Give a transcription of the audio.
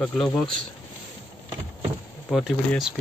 Glove box बहुत ही बढ़िया।